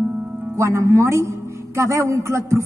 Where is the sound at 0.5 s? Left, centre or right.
Right.